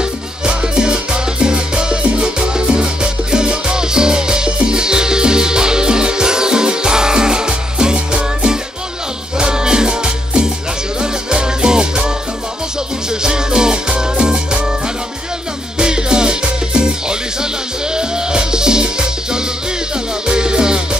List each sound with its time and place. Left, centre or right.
0.0 s music: right
13.2 s music: centre
15.8 s music: centre